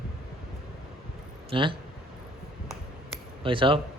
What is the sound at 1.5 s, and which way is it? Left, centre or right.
Speech, centre.